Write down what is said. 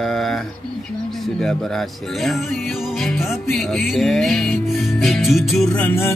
Sudah berhasil ya. Oke. Kejujuran.